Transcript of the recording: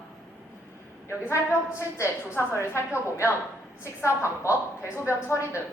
여기 실제 조사서를 살펴보면 식사 방법, 대소변 처리 등.